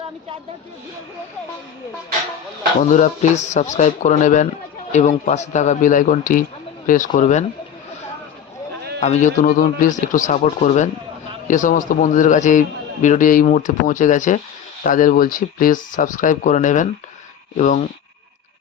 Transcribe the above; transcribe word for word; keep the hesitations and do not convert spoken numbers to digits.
বন্ধুরা, please subscribe করে নেবেন এবং পাশে থাকা বেল আইকনটি প্রেস করবেন। আমি যেহেতু নতুন, প্লিজ একটু সাপোর্ট করবেন। যে সমস্ত বন্ধুদের কাছে এই ভিডিওটি এই মুহূর্তে পৌঁছে গেছে, তাদের বলছি, প্লিজ সাবস্ক্রাইব করে নেবেন এবং।